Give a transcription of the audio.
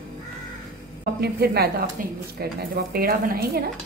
आपने फिर मैदा आपने यूज़ करना है जब आप पेड़ा बनाएंगे ना।